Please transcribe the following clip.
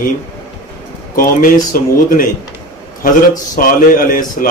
कौम समूद ने हज़रत सालेह।